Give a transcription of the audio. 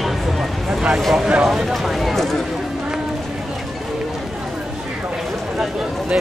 泰國。